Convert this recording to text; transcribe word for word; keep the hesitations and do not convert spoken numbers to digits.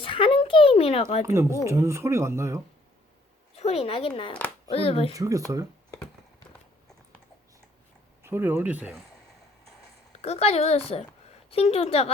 사는 게임이라 가지고. 근데 뭐 전혀 소리가 안 나요? 소리 나겠나요? 어디 소리를 죽였어요? 소리를 올리세요. 끝까지 올렸어요. 생존자가.